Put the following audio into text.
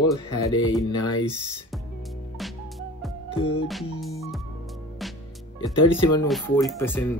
Had a nice 37 or 40%